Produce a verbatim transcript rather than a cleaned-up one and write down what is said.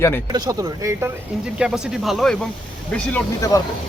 নেই। এটা সতেরো, এটার ইঞ্জিন ক্যাপাসিটি ভালো এবং বেশি লোড নিতে পারবে।